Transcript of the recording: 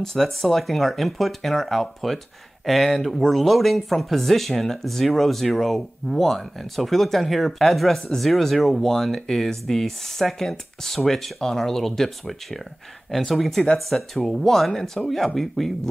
So that's selecting our input and our output, and we're loading from position 001. And so if we look down here, address 001 is the second switch on our little dip switch here. And so we can see that's set to a 1. And so yeah, we